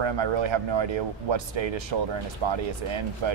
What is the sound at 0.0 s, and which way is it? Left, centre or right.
Speech, right.